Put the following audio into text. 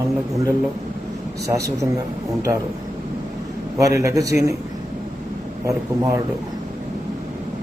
గుండెల్లో శాశ్వతంగా ఉంటారు. వారి లెగసీని వారి కుమారుడు.